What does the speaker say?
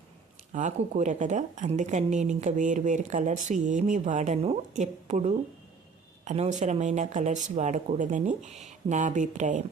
ఆకుకూర కదా, అందుకని నేను ఇంకా వేరు వేరు కలర్స్ ఏమీ వాడను. ఎప్పుడు అనవసరమైన కలర్స్ వాడకూడదని నా అభిప్రాయం.